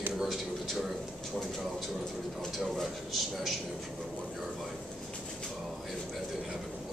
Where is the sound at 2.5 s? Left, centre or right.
Centre.